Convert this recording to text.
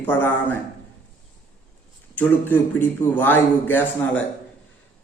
படாமல் சுளுக்கு, பிடிப்பு, வாயு, கேஸ்னால.